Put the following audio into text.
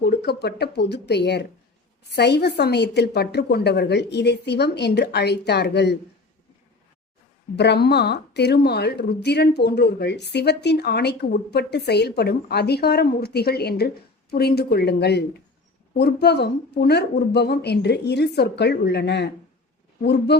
கொடுக்கப்பட்ட பொதுப் பெயர். சைவ சமயத்தில் பற்று கொண்டவர்கள் இதை சிவம் என்று அழைத்தார்கள். பிரம்மா, திருமால், ருத்திரன் போன்றோர்கள் சிவத்தின் ஆணைக்கு உட்பட்டு செயல்படும் அதிகார மூர்த்திகள் என்று புரிந்து கொள்ளுங்கள். உற்பவம், புனர் உற்பவம் என்று இரு சொற்கள் உள்ளன. உற்பவம்.